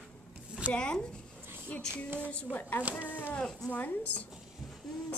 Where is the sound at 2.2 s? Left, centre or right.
Left.